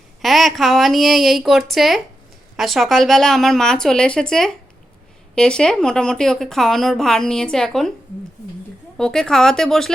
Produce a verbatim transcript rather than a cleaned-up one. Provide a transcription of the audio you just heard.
হ্যাঁ, খাওয়া নিয়ে এই করছে। আর সকালবেলা আমার মা চলে এসেছে, এসে মোটামুটি ওকে খাওয়ানোর ভার নিয়েছে। এখন ওকে খাওয়াতে বসলে।